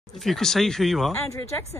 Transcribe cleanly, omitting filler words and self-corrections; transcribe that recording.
If you could say who you are. Andrea Jackson.